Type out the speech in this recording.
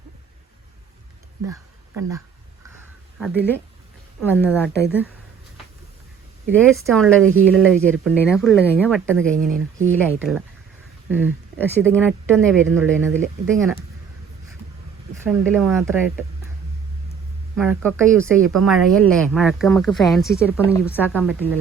ഇതാ കണ്ട, അതിൽ വന്നതാട്ടോ ഇത്. ഇതേ സ്റ്റോണിലൊരു ഹീലുള്ള ഒരു ചെരുപ്പുണ്ട്. ഇതിനെ ഫുള്ള് കഴിഞ്ഞാൽ പെട്ടെന്ന് കഴിഞ്ഞേനു ഹീലായിട്ടുള്ള. പക്ഷെ ഇതിങ്ങനെ ഒറ്റൊന്നേ വരുന്നുള്ളൂ ഇതിനതിൽ. ഇതിങ്ങനെ ഫ്രണ്ടിൽ മാത്രമായിട്ട് മഴക്കൊക്കെ യൂസ് ചെയ്യും. ഇപ്പം മഴയല്ലേ, മഴക്ക് നമുക്ക് ഫാൻസി ചെരുപ്പൊന്നും യൂസ് ആക്കാൻ പറ്റില്ലല്ലോ.